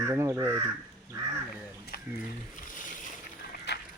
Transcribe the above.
വലുതായിരിക്കും.